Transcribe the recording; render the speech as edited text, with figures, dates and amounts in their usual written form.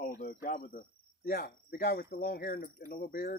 Oh, the guy with the... Yeah, the guy with the long hair and the little beard.